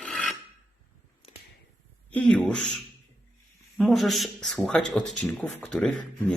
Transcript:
I już możesz słuchać odcinków, których nie